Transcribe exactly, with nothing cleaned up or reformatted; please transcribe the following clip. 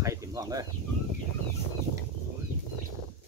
ไข่เต็มท้องเลย